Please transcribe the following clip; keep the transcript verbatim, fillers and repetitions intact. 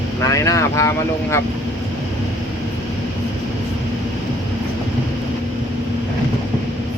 นายหน้าพามาลงครับ